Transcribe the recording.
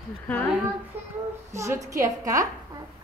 Aha. Rzodkiewka.